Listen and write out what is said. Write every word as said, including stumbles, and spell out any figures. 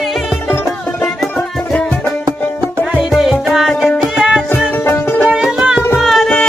তোদের মাঝারে। হায়রে ডাক দিয়াছেন দয়াল আমারে।